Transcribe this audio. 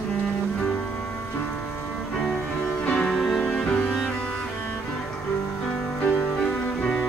(no speech)